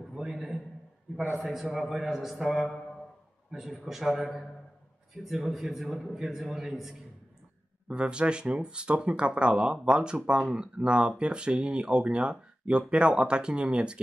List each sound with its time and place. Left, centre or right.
0.0 s a man's voice: centre
3.8 s a man's voice: centre
7.9 s speech: right